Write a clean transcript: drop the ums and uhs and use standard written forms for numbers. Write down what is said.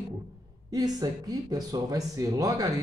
Isso aqui, pessoal, vai ser logaritmo.